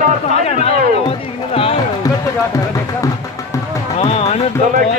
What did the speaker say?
हाँ।